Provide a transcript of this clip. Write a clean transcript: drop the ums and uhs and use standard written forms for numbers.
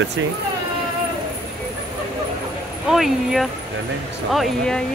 Sih. Oh iya. Oh iya.